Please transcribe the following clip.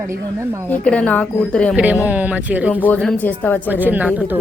ఇక్కడ నా కూతురేమో ఇక్కడేమో మా చెర్రీ భోజనం చేస్తావా చెర్రీ అంటే ఇది.